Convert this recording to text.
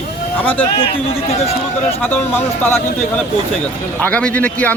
আমাদের প্রতিনিধি থেকে শুরু করে সাধারণ মানুষ তারা কিন্তু এখানে পৌঁছে গেছে। আগামী দিনে কি?